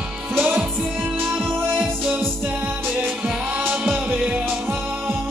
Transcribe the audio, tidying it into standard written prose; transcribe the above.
Floating on waves of static high above your heart.